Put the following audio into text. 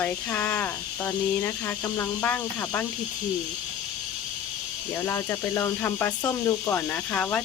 ค่ะ ตอนนี้นะคะกำลังบั้งค่ะบั้งทีๆเดี๋ยวเราจะไปลองทำปลาส้มดูก่อนนะคะ ว่า